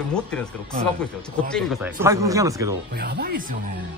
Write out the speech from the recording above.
持ってるんですけど、クソかっこいいですよ。こっち見てください。開封品あるんですけど。やばいですよね。